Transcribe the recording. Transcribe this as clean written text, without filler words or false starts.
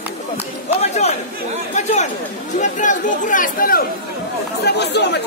Ô, Machona! Machona! Txiga trás, bo ku rasta, nau! Sta bo só, Machona!